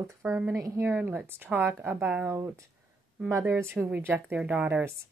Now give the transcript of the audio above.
For a minute here, let's talk about mothers who reject their daughters.